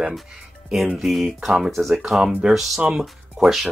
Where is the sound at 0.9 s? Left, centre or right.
Centre.